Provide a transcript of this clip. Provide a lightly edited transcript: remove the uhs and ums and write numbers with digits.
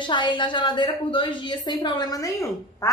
Deixar ele na geladeira por 2 dias sem problema nenhum, tá?